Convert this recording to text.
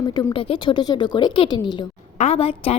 টমেটোটাকে ছোট ছোট করে কেটে নিল। আবার 4।